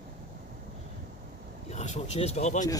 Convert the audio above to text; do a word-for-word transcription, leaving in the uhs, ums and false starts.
Nice one. Cheers, pal. Thanks.